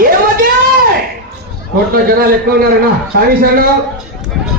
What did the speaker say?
ఏమది? కోర్టులో జనాలు ఎక్కువ ఉన్నారన్నా. స్వామి శరణం.